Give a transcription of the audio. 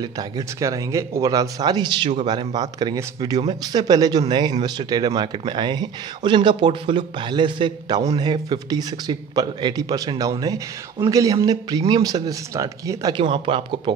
Targets क्या रहेंगे, overall सारी चीज़ों के बारे में बात करेंगे इस वीडियो में। उससे पहले जो नए investor trader market में आए हैं और जिनका पोर्टफोलियो पहले से डाउन है, 50, 60, 80% डाउन है, उनके लिए हमने premium service start की है ताकि वहाँ पर आपको।